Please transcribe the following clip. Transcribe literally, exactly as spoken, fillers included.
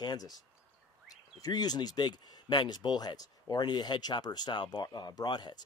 Kansas. If you're using these big Magnus bullheads or any of the head chopper style bar, uh, broadheads,